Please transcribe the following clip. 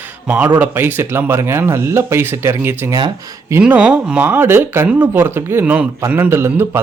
மாடோட by செட்லாம் பாருங்கள், நல்ல by set இறங்கிடுச்சுங்க. இன்னும் மாடு கண்ணு போகிறதுக்கு இன்னும் 12லேருந்து